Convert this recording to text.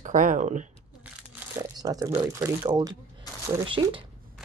Crown. Okay, so that's a really pretty gold glitter sheet.